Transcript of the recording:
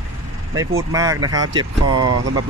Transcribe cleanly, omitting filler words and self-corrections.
ไม่พูดมากนะครับ เจ็บคอสำหรับ